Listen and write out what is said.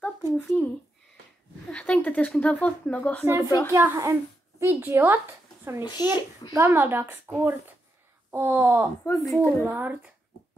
Tapu Fini. Jag tänkte att jag skulle ha fått något bra. Sen Fick jag en Pidgeot, som ni ser, gammaldags kort och full art.